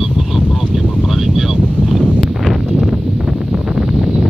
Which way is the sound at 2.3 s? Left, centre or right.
Centre.